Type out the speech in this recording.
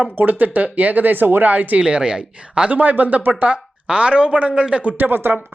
കൊടുത്തിട്ട് ഏകദേശം ഒരാഴ്ചയിലേറെയായി. അതുമായി ബന്ധപ്പെട്ട ആരോപണങ്ങളുടെ കുറ്റപത്രം.